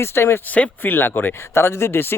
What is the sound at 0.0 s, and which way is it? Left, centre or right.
Speech, left.